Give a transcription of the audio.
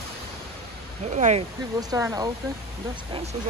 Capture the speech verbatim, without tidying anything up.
Look like people are starting to open. The Spencer's.